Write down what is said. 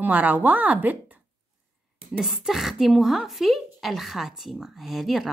هما روابط نستخدمها في الخاتمة. هذه.